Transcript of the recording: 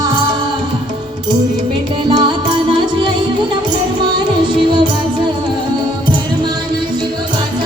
उरी पेटला तानाजी ऐकून फरमान शिवबाच, फरमान शिवबाच.